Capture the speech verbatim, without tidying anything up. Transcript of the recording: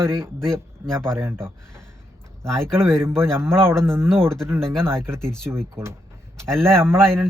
ഒരു ഇത് ഞാൻ പറയാം കേട്ടോ. നായ്ക്കൾ വരുമ്പോൾ നമ്മളവിടെ നിന്ന് കൊടുത്തിട്ടുണ്ടെങ്കിൽ നായ്ക്കൾ തിരിച്ചു പോയിക്കോളും. അല്ല, നമ്മളതിനനുസരിച്ച്.